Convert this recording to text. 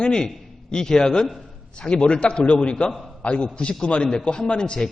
당연히 이 계약은 자기 머리를 딱 돌려보니까 아이고 99마리는 내 거, 한 마리는 쟤.